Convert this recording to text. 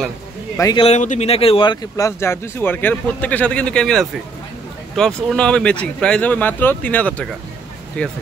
বাকি কালারের মধ্যে মিনাকারি ওয়ার্ক প্লাস জারদুসি ওয়ার্কের প্রত্যেকটার সাথে কিন্তু ক্যানক্যান আছে। টপস ওড়না হবে ম্যাচিং, প্রাইস হবে মাত্র 3000 টাকা, ঠিক আছে।